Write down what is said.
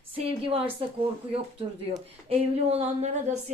Sevgi varsa korku yoktur diyor. Evli olanlara da.